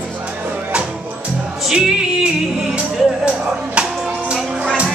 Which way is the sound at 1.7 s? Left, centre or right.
Centre.